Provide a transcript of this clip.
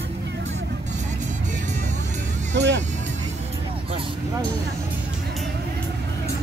Todo bien. Bueno, gracias.